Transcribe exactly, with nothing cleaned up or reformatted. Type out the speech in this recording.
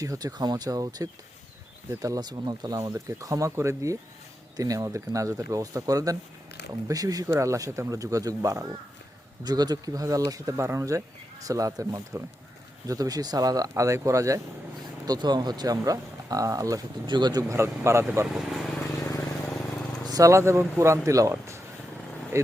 হচ্ছে ক্ষমা চাওয়া উচিত, যাতে আল্লাহ সুবহানাহু ওয়া তাআলা আমাদেরকে ক্ষমা করে দিয়ে তিনি আমাদেরকে নাজাতের ব্যবস্থা করে দেন। এবং বেশি বেশি করে আল্লাহর সাথে আমরা যোগাযোগ বাড়াবো। যোগাযোগ কীভাবে আল্লাহর সাথে বাড়ানো যায়? সালাতের মাধ্যমে। যত বেশি সালাত আদায় করা যায় তত হচ্ছে আমরা আল্লাহর সাথে যোগাযোগ বাড়াতে পারবো। সালাত এবং কোরআন তিলাওয়াত। এই।